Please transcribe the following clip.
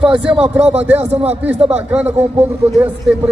Fazer uma prova dessa numa pista bacana com um público desse tem